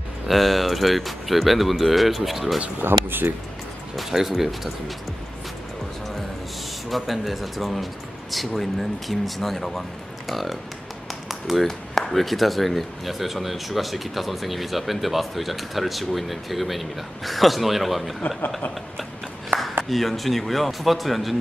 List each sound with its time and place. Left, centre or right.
0.3 s speech: centre
2.8 s speech: right
3.9 s speech: centre
6.9 s speech: centre
11.2 s tap: centre
11.6 s speech: centre
19.8 s speech: centre